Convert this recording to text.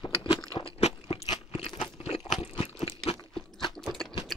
(no speech)